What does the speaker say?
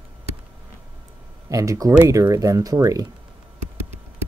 And greater than 3.